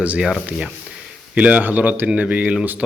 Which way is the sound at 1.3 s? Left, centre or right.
Centre.